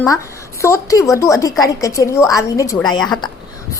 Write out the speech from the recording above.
100થી વધુ અધિકારી કચેરીઓ આવીને જોડાયા હતા.